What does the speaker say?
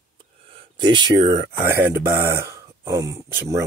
This year I had to buy some